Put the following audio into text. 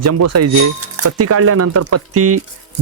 Jumbo size आहे. पत्ती काढल्यानंतर पत्ती.